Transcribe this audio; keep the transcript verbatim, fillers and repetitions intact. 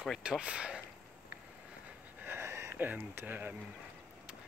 Quite tough, and um,